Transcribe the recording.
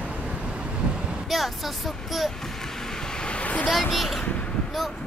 では早速下りの。